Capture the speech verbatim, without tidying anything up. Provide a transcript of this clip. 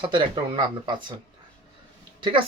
হাতের একটা ওড়না আপনি পাচ্ছেন, ঠিক আছে।